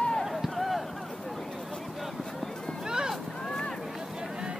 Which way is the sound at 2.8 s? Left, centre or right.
Centre.